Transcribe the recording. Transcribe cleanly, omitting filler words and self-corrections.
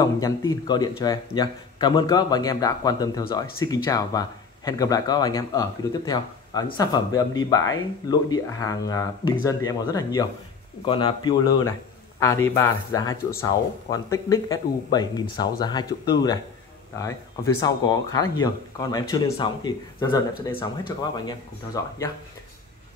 Nhắn tin gọi điện cho em nhé. Cảm ơn các bác và anh em đã quan tâm theo dõi. Xin kính chào và hẹn gặp lại các bác và anh em ở video tiếp theo. Những sản phẩm về âm đi bãi nội địa hàng bình dân thì em có rất là nhiều. Còn Pioneer này, AD3 này, giá 2,6 triệu, còn Technics SU 7600 giá 2,4 triệu này. Đấy, còn phía sau có khá là nhiều con mà em chưa lên sóng thì dần dần em sẽ lên sóng hết cho các bác và anh em cùng theo dõi nhé.